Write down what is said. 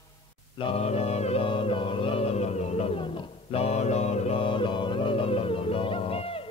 La la la la la la la la la la la la la la la la la la la.